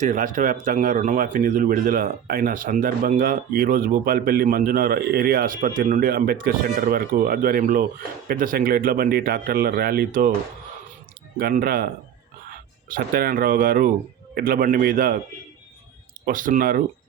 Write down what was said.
రాష్ట్ర వ్యాప్తంగా రుణమాఫీ నిధులు విడుదల అయిన సందర్భంగా ఈరోజు భూపాలపల్లి మంజునాథ్ ఏరియా ఆసుపత్రి నుండి అంబేద్కర్ సెంటర్ వరకు ఆధ్వర్యంలో పెద్ద సంఖ్యలో ఎడ్లబండి ట్రాక్టర్ల ర్యాలీతో గండ్ర సత్యనారాయణరావు గారు ఎడ్లబండి మీద వస్తున్నారు.